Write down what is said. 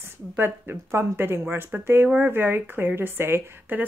But from Biddingworths, but they were very clear to say that